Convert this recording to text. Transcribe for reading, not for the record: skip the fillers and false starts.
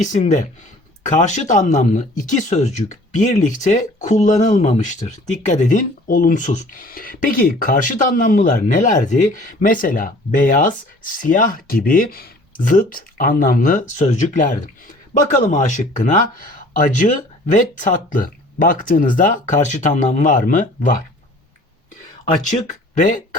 Hangisinde karşıt anlamlı iki sözcük birlikte kullanılmamıştır? Dikkat edin, olumsuz. Peki karşıt anlamlılar nelerdi? Mesela beyaz, siyah gibi zıt anlamlı sözcüklerdi. Bakalım A şıkkına, acı ve tatlı. Baktığınızda karşıt anlam var mı? Var. Açık ve